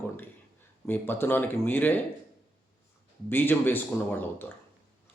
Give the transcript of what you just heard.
మీ పతనానికి మీరే బీజం వేసుకున్న వాళ్ళు అవుతారు.